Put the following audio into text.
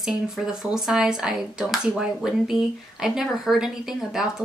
Same for the full size. I don't see why it wouldn't be. I've never heard anything about the